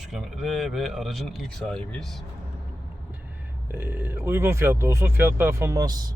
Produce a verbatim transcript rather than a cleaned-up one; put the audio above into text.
Kilometrede ve aracın ilk sahibiyiz. Ee, uygun fiyatlı olsun. Fiyat performans.